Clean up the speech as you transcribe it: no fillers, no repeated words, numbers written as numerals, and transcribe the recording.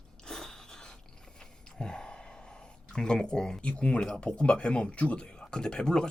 이거 먹고 이 국물에다가 볶음밥 해먹으면 죽어도 이거. 근데 배불러가지고.